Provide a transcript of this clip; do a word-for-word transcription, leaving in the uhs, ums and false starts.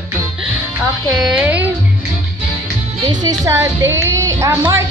Okay. This is a day, uh, March.